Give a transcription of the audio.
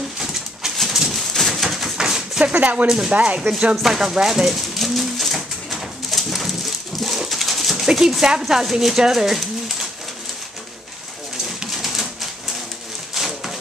Except for that one in the back that jumps like a rabbit. They keep sabotaging each other.